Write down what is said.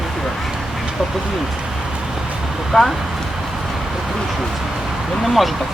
Тобто дивіться, рука прикручується. Він не може так.